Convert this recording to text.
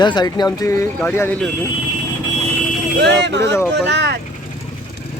या साईडने आमची गाडी आलेली होती. आता पुढे जाऊ आपण.